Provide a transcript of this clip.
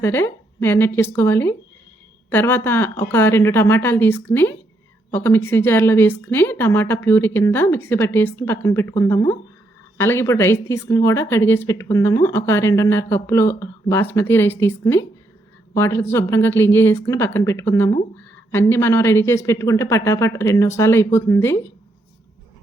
సరే మ్యారినేట్ చేసుకోవాలి. తర్వాత ఒక 2 టమాటాలు తీసుకుని ఒక మిక్సీ జార్లో వేసుకుని టమాటా ప్యూరీ కింద మిక్సీ పట్టేసుకుని పక్కన పెట్టుకుందాము. అలాగే ఇప్పుడు రైస్ తీసుకుని కూడా కడిగేసి పెట్టుకుందాము. ఒక 2.5 కప్పులు బాస్మతి రైస్ తీసుకుని వాటర్తో శుభ్రంగా క్లీన్ చేసేసుకుని పక్కన పెట్టుకుందాము. అన్నీ మనం రెడీ చేసి పెట్టుకుంటే పటాపట్ 2 నిమిషాలు అయిపోతుంది.